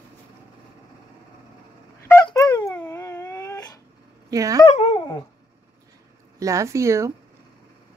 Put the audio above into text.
Yeah. Love you.